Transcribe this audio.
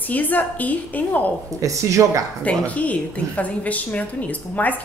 Precisa ir em loco. É se jogar agora. Tem que ir, tem que fazer investimento nisso. Por mais que